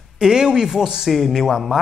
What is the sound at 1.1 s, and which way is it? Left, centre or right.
Speech, centre.